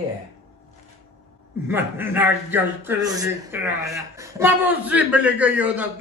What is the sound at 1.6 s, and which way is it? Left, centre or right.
A man's voice, centre.